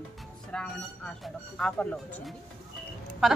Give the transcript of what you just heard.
శ్రావణం ఆషాఢం ఆఫర్లో వచ్చింది.